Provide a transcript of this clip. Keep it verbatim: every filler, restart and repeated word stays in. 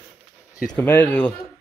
She's committed to.